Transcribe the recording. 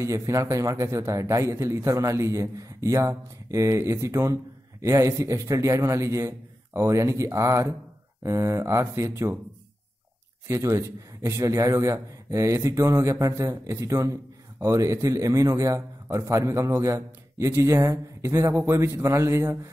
लीजिए, फिनॉल का निर्माण कैसे होता है, die ethyl ether बना लीजिए, या एसीटोन या एसिटल्डिहाइड बना लीजिए, और यानी कि RCHO CHOH acetaldehyde हो गया, एसीटोन हो गया फ्रेंड्स, एसीटोन और एथिल एमीन हो गया, और फार्मिक अम्ल हो गया। ये चीज़ें हैं, इसमें से आपको कोई भी चीज़ बना लीजिए।